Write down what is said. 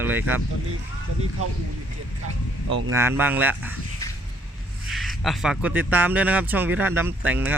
เลยครับ ตอนนี้เข้าอู่อยู่7ครั้ง ออกงานบ้างแล้ว อ่ะฝากกดติดตามด้วยนะครับ ช่องวิระดำแต่งนะครับ